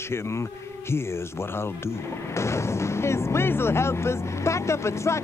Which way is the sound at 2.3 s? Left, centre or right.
Left.